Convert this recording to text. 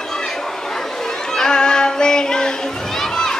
Avani.